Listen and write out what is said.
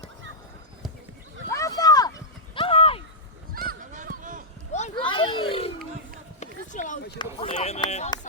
Dostajemy.